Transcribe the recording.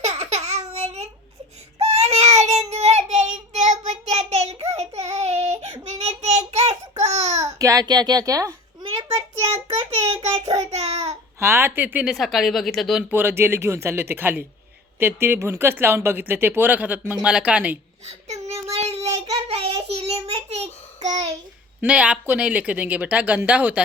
मेरे खाने वाले दुआ तेरी तो बच्चा तेल खाता है. मैंने देखा उसको. क्या क्या क्या क्या? मेरे बच्चा को देखा छोटा. हा, ते तिने सकाळी बघितलं, दोन पोरं जेली घेऊन चालले होते खाली. ते तिने भुनकस लावून बघितलं, ते पोरं खातात, मग मला का नाही? तुमने मुझे लेकर आया, इसलिए मैं देख गई. नहीं, आपको नहीं लेके देंगे बेटा, गंदा होता.